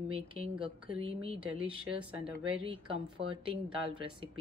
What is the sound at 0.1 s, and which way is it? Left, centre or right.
Speech, centre.